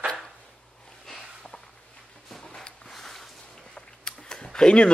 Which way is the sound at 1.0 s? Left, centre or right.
Centre.